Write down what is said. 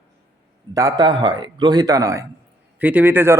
দাতা হয়, গ্রহীতা নয়। পৃথিবীতে যারা